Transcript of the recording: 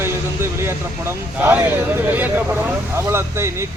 இருந்து வெளியேற்றப்படும். அவலத்தை நீக்க.